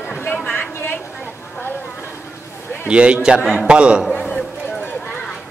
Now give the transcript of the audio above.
យាយ77។